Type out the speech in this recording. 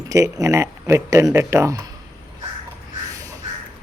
ഇങ്ങനെ വെട്ടുന്നുണ്ട് കേട്ടോ.